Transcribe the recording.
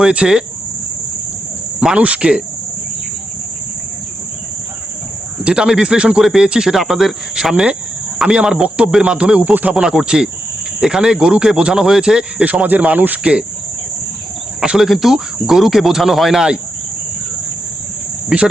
হয়েছে মানুষকে। যেটা আমি বিশ্লেষণ করে পেয়েছি সেটা আপনাদের সামনে আমি আমার বক্তব্যের মাধ্যমে উপস্থাপনা করছি। এখানে গরুকে বোঝানো হয়েছে এ সমাজের মানুষকে, আসলে কিন্তু গরুকে বোঝানো হয় নাই। বিষয়টা।